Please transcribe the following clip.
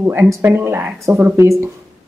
And spending lakhs of rupees.